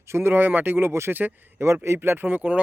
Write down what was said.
সুন্দরভাবে মাটিগুলো বসেছে। এবার এই প্ল্যাটফর্মে কোনো